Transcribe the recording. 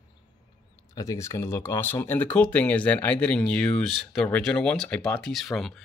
I think it's going to look awesome. And the cool thing is that I didn't use the original ones. I bought these from